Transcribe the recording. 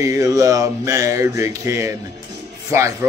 Real American fighter.